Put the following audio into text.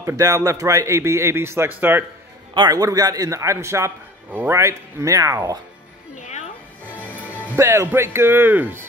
Up and down, left, right, A, B, A, B, select, start. All right, what do we got in the item shop right meow? Meow. Battle Breakers!